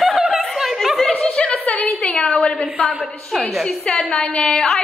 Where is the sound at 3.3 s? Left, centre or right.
Centre.